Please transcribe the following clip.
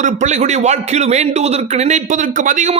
பிள்ளைகளுடைய வாழ்க்கையிலும் வேண்டுவதற்கு நினைப்பதற்கும் அதிகமாக.